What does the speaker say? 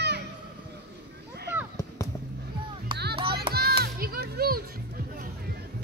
Igor, wróć!